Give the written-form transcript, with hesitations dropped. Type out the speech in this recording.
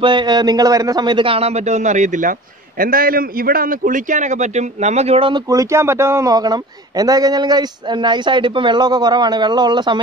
നിങ്ങൾ വരുന്ന സമയത്ത് കാണാൻ പറ്റുമെന്ന് അറിയത്തില്ല. എന്തായാലും ഇവിടെ ഒന്ന് കുളിക്കാനൊക്കെ പറ്റും. നമുക്ക് ഇവിടെ ഒന്ന് കുളിക്കാൻ പറ്റുമെന്ന് നോക്കണം. എന്തായി കഴിഞ്ഞാലും ഗൈസ് നൈസായിട്ട് ഇപ്പം വെള്ളമൊക്കെ കുറവാണ്. വെള്ളമുള്ള സമയം.